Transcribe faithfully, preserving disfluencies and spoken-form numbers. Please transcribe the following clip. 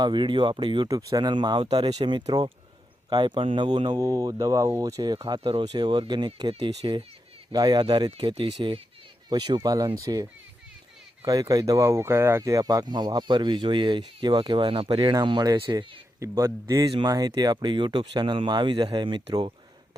Video આપણી YouTube ચેનલમાં આવતા રહેશે મિત્રો. કાંઈ પણ નવું નવું દવાઓ છે, ખાતરો છે, ઓર્ગેનિક ખેતી છે, ગાય આધારિત ખેતી છે, પશુપાલન છે, કઈ કઈ દવાઓ કયા કયા પાકમાં વાપરવી જોઈએ, કેવા કેવા એના પરિણામ મળે છે, એ બધી જ માહિતી આપણી યુટ્યુબ ચેનલમાં આવી જશે મિત્રો.